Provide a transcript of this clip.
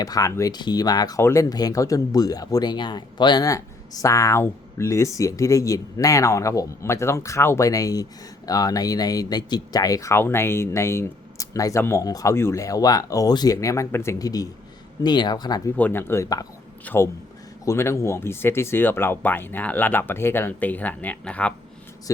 ผ่านเวทีมาเขาเล่นเพลงเขาจนเบื่อพูดง่ายๆเพราะฉะนั้น sound หรือเสียงที่ได้ยินแน่นอนครับผม มันจะต้องเข้าไปในจิตใจเขาในสมองของเขาอยู่แล้วว่า โอ้เสียงเนี้ยมันเป็นเสียงที่ดี นี่ครับขนาดพี่พลยังเอ่ยปากชม คุณไม่ต้องห่วง preset ที่ซื้อกับเราไปนะฮะระดับประเทศการันตีขนาดเนี้ยนะครับ